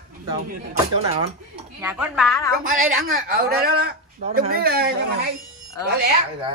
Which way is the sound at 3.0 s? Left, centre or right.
Right.